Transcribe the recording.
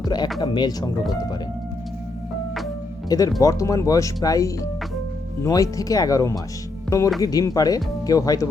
একটা মেল সংগ্রহ করতে পারেন। এদের বর্তমান বয়স প্রায় 9 থেকে 11 মাস। মুরগি ডিম পাড়ে, কেউ হয়তো।